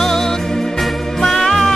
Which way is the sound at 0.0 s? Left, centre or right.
Centre.